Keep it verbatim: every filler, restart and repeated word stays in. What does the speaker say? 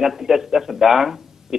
Dengan intensitas sedang.